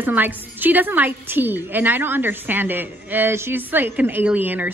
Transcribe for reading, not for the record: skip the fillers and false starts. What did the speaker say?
She doesn't like tea, and I don't understand it. She's like an alien or